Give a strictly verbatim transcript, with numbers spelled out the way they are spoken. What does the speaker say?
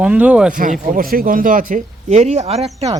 গন্ধও আছে। হ্যাঁ, অবশ্যই গন্ধ আছে। এরই আর একটা।